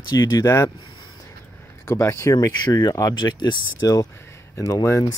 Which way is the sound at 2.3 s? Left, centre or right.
Left.